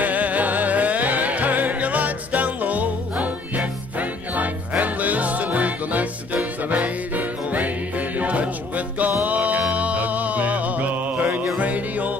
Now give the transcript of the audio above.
Turn your lights down low. Oh yes, turn your lights and listen to the masters of radio. Get in touch with God. Turn your radio.